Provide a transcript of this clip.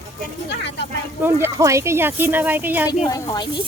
ก็หาต่อไป นู่นหอยก็อยากกินอะไรก็อยากกิน หอยหอยนี่